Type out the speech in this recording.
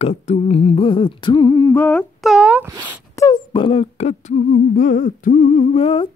Tumba tumba ta, tumba tumba tumba.